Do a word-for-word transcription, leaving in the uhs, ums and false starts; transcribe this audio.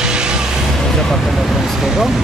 Józefa Konoprońskiego.